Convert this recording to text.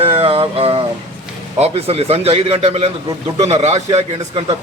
ಆಫೀಸಲ್ಲಿ ಸಂಜೆ 5 ಗಂಟೆ ಮೇಲೆ ದುಡ್ಡನ್ನ ರಾಶಿಯಾಗಿ ಎಣಿಸ್ಕೊಂತ.